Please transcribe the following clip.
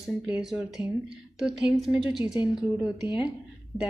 Place और thing. तो things में जो चीज़ें इंक्लूड होती हैं।